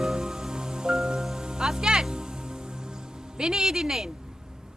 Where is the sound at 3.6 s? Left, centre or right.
Centre.